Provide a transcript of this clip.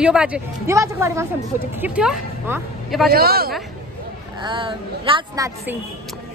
यो बाजेको बारेमा सम्झेको के थियो? यो बाजेको बारेमा? राजनाथ सिंह।